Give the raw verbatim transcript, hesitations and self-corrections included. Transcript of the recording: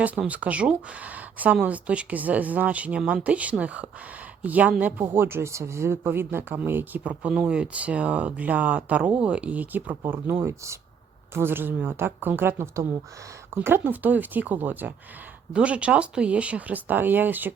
Чесно вам скажу, саме з точки значення мантичних, я не погоджуюся з відповідниками, які пропонують для Таро і які пропонують, ви зрозуміли, так, конкретно в тому, конкретно в той, в тій колоді. Дуже часто є ще хреста, є ще.